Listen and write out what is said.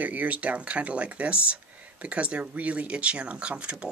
Their ears down kind of like this because they're really itchy and uncomfortable.